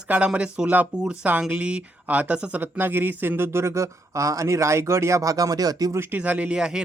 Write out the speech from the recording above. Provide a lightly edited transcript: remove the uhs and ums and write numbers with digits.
काळामध्ये सोलापूर, सांगली, तसंच रत्नागिरी, सिंधुदुर्ग आणि रायगड या भागामध्ये अतिवृष्टी झालेली आहे.